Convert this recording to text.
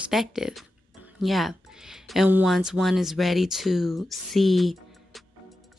Perspective. Yeah. And once one is ready to see